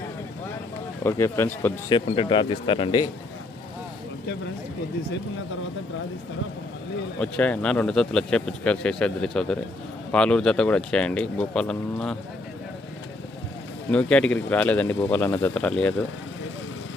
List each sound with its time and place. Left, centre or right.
1.0 s a man's voice: centre
1.9 s speech: left
7.2 s speech: centre
13.9 s a man's voice: centre